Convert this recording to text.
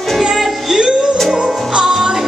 Yes, you are.